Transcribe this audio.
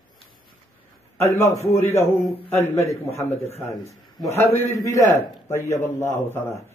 المغفور له الملك محمد الخامس محرر البلاد طيب الله ثراه.